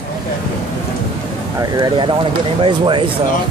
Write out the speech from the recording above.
All right, you ready? I don't want to get in anybody's way, so.